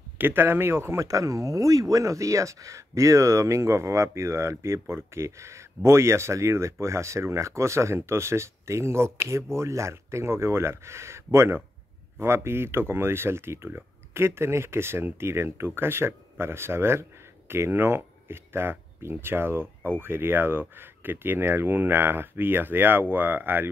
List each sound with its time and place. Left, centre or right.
0.2 s speech: right